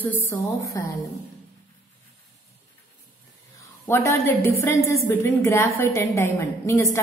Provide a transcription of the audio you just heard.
Of alum. What are the differences between graphite and diamond? நீங்க.